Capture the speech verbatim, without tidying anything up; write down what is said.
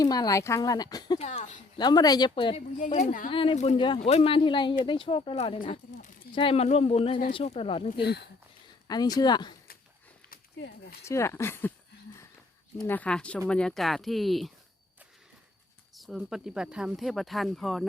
มาหลายครั้งแล้วเนี่ย จ้า แล้วเมื่อไรจะเปิด ได้บุญเยอะๆนะ อ่าได้บุญเยอะโอ้ยมาทีไรจะได้โชคตลอดเลยนะ ใช่มาร่วมบุญได้ได้โชคตลอดจริงๆอันนี้เชื่อ เชื่อค่ะ เชื่อ นี่นะคะ ชมบรรยากาศที่ ศูนย์ปฏิบัติธรรมเทพประทานพร